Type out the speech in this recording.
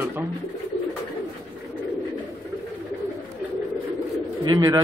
करता हूँ। ये मेरा।